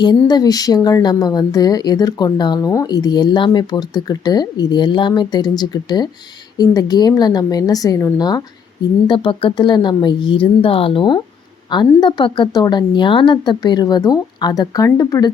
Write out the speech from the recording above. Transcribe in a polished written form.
எந்த விஷயங்கள் நம்ம வந்து எதிர்கொண்டாலும் இது எல்லாமே பொறுத்துக்கிட்டு, இது எல்லாமே தெரிஞ்சுக்கிட்டு, இந்த கேமில் நம்ம என்ன செய்யணும்னா, இந்த பக்கத்தில் நம்ம இருந்தாலும் அந்த பக்கத்தோட ஞானத்தை பெறுவதும் அதை கண்டுபிடிச்சி.